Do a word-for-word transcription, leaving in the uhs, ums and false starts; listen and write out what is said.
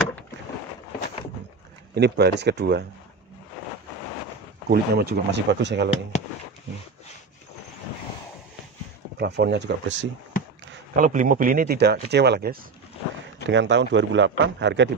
Ini baris kedua. Kulitnya juga masih bagus ya kalau ini. Plafonnya juga bersih. Kalau beli mobil ini tidak kecewa lah guys. Dengan tahun dua ribu delapan, harga di